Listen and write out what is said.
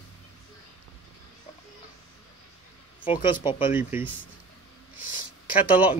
Focus properly, please. Catalog.